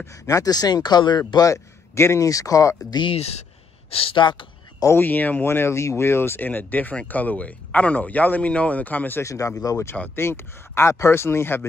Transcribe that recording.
Not the same color, but getting these stock OEM 1LE wheels in a different colorway. I don't know. Y'all let me know in the comment section down below what y'all think. I personally have been